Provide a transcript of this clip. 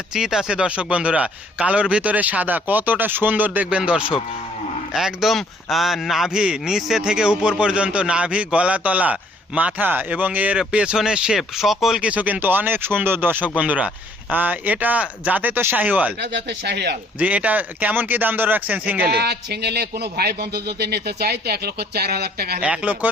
চিত আছে দর্শক বন্ধুরা, কালোর ভিতরে সাদা, কতটা সুন্দর দেখবেন দর্শক। একদম নাভি নিচে থেকে উপর পর্যন্ত নাভি, গলাতলা, মাথা এবং এর পেছনের শেপ সকল কিছু কিন্তু অনেক সুন্দর দর্শক বন্ধুরা। এটা জাতে তো শাহিওয়াল। এটা যাতে শাহিওয়াল। যে এটা কেমন কি দাম দর রাখছেন সিঙ্গেলে? সিঙ্গেলে কোনো ভাই বন্ধু যদি নিতে চাই তো 1,04,000 টাকা হলে এক লক্ষ।